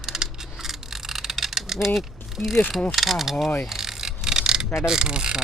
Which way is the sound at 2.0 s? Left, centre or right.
Centre.